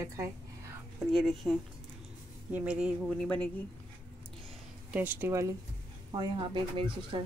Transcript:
रखा है। और ये देखें, ये मेरी घुगनी बनेगी टेस्टी वाली। और यहाँ पे एक मेरी सिस्टर।